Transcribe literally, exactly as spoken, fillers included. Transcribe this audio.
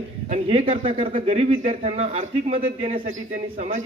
आणि हे करता करता गरीब विद्यार्थ्यांना आर्थिक मदत देण्यासाठी त्यांनी सामाजिक.